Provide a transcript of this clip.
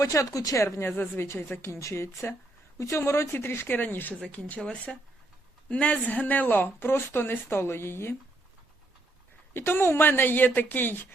Початку червня зазвичай закінчується. У цьому році трішки раніше закінчилася. Не згнила, просто не стало її. І тому в мене є такий